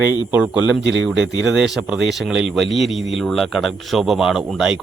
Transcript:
ഇപ്പോൾ കൊല്ലം ജില്ലയുടെ തീരദേശ പ്രദേശങ്ങളിൽ വലിയ രീതിയിലുള്ള കടൽക്ഷോഭമാണ്.